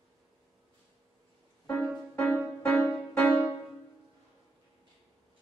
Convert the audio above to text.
(no speech)